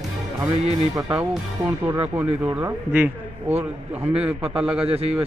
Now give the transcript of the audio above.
हमें ये नहीं पता वो कौन तोड़ रहा कौन नहीं तोड़ रहा। जी। और हमें पता लगा जैसे ही।